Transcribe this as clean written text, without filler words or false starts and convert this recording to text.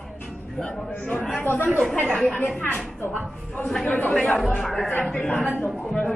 走，咱们走快点，别看，走吧。走，走，走，闷得慌。